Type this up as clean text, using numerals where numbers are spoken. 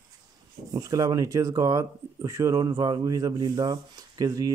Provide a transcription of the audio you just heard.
उसके अलावा नीचे ज़कात, उशर और इन्फाक फ़ी सबीलिल्लाह के ज़रिए।